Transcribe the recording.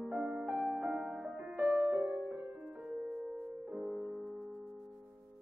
(no speech)